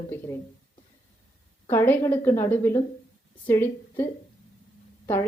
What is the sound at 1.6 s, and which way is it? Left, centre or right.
A woman's voice, centre.